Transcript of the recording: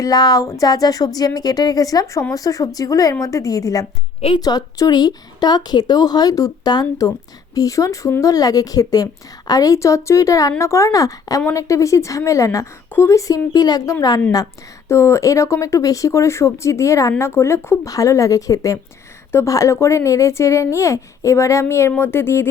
লাউ, যা যা সবজি আমি কেটে রেখেছিলাম সমস্ত সবজিগুলো এর মধ্যে দিয়ে দিলাম। এই চচ্চড়িটা খেতেও হয় দুর্দান্ত, ভীষণ সুন্দর লাগে খেতে। আর এই চচ্চড়িটা রান্না করা না এমন একটা বেশি ঝামেলা না, খুবই সিম্পল একদম রান্না। তো এরকম একটু বেশি করে সবজি দিয়ে রান্না করলে খুব ভালো লাগে খেতে। তো ভালো করে নেড়ে চেড়ে নিয়ে এবারে আমি এর মধ্যে দিয়ে।